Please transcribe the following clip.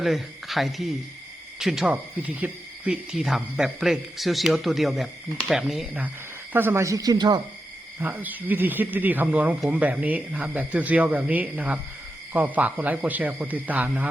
เลยใครที่ ชื่นชอบวิธีคิดวิธีทำแบบเลขเสียวๆตัวเดียวแบบนี้นะถ้าสมาชิกชื่นชอบนะวิธีคิดวิธีคำนวณของผมแบบนี้นะครับแบบเสียวๆแบบนี้นะครับ ก็ฝากกดไลค์กดแชร์กดติดตามนะครับ